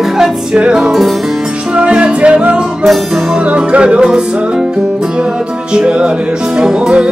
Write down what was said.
Хотел, что я делал, но колеса. Мне отвечали, что мой.